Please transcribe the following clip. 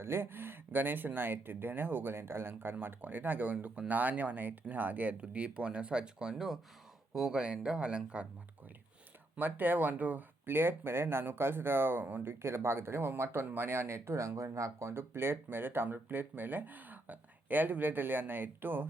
ಗಣೇಶನ ಇಟ್ಟಿದ್ದೇನೆ, ಹೂಗಳಿಂದ ಅಲಂಕಾರ ಮಾಡ್ಕೊಂಡಿದ್ದೇನೆ. ಹಾಗೆ ಒಂದು ನಾಣ್ಯವನ್ನು ಇಟ್ಟಿದ್ದೇನೆ. ಹಾಗೆ ಅದು ದೀಪವನ್ನು ಸಹ ಹಚ್ಕೊಂಡು ಹೂಗಳಿಂದ ಅಲಂಕಾರ ಮಾಡ್ಕೊಳ್ಳಿ. ಮತ್ತು ಒಂದು ಪ್ಲೇಟ್ ಮೇಲೆ ನಾನು ಕಲಸದ ಒಂದು ಕೆಲ ಭಾಗದಲ್ಲಿ ಮತ್ತೊಂದು ಮಣೆಯನ್ನು ಇಟ್ಟು ರಂಗೋಲಿಯನ್ನು ಹಾಕ್ಕೊಂಡು ಪ್ಲೇಟ್ ಮೇಲೆ, ತಾಮ್ರದ ಪ್ಲೇಟ್ ಮೇಲೆ ಎರಡು ವೀಳ್ಯದೆಲೆಯನ್ನು ಇಟ್ಟು.